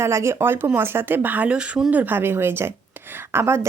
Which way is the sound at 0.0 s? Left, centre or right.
Right.